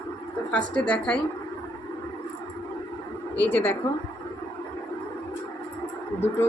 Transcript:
তো ফার্স্টে দেখাই, এই যে দেখো দুটো।